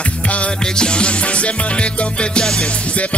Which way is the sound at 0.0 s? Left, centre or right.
Left.